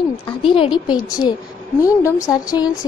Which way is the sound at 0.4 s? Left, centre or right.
Centre.